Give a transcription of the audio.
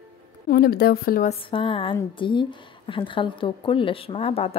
ونبداو في الوصفة. عندي راح نخلطوا كلش مع بعض.